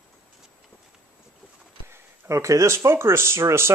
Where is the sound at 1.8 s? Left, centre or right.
Right.